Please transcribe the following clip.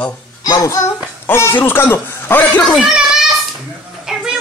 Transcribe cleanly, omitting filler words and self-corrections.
Vamos, vamos a seguir buscando. Ahora quiero que me...